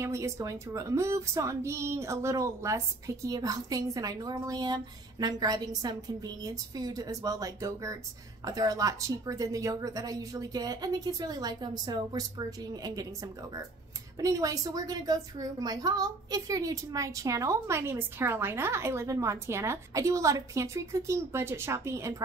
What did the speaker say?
Family is going through a move, so I'm being a little less picky about things than I normally am, and I'm grabbing some convenience food as well, like Go-Gurts. They're a lot cheaper than the yogurt that I usually get, and the kids really like them, so we're splurging and getting some Go-Gurt. But anyway, so we're gonna go through my haul. If you're new to my channel, my name is Carolina. I live in Montana. I do a lot of pantry cooking, budget shopping, and